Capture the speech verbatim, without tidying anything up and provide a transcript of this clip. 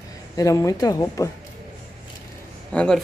Era muita roupa. Agora.